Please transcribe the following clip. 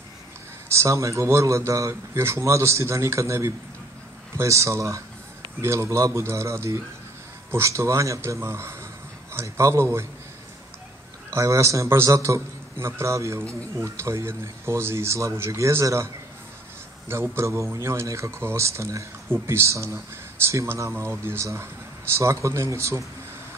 Sama je govorila da još u mladosti da nikad ne bi plesala bijelog labuda radi poštovanja prema Ani Pavlovoj. A evo ja sam je baš zato napravio u toj jednoj pozi iz Labuđeg jezera, da upravo u njoj nekako ostane upisana svima nama ovdje za svakodnevnicu.